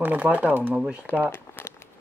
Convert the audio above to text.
このバターをまぶした。